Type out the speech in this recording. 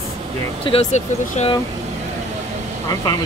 Yeah. To go sit for the show. I'm fine with.